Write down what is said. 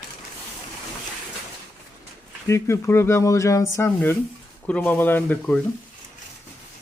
Büyük bir problem olacağını sanmıyorum. Kuru mamalarını da koydum.